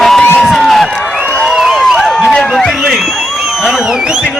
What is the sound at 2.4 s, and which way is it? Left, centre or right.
Speech, centre.